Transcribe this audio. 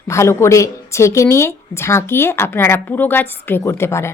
ভালো করে ছেঁকে নিয়ে ঝাঁকিয়ে আপনারা পুরো গাছ স্প্রে করতে পারেন।